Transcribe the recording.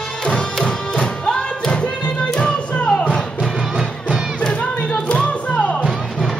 来，举起你的右手，举高你的左手。